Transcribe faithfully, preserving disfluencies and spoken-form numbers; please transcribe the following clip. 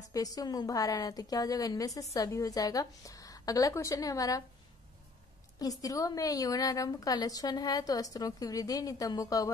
मांसपेशियों में उभार आना। तो क्या हो जाएगा? इनमें से सभी हो जाएगा। अगला क्वेश्चन है हमारा, स्त्रियों में यौनारंभ का लक्षण है। तो स्तनों की वृद्धि, नितंबों का।